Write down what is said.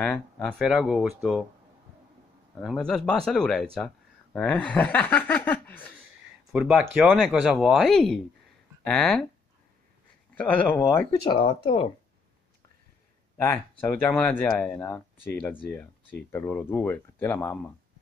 A Ferragosto. Mezza sbassa l'ureccia. Eh? Furbacchione, cosa vuoi? Eh? Cosa vuoi, cucciolotto? Dai, salutiamo la zia Elena. Sì, la zia, sì, per loro due, per te la mamma.